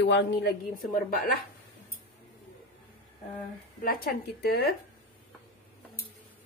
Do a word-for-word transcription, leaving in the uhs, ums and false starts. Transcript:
Wangi lagi semerbak lah. Uh, belacan kita.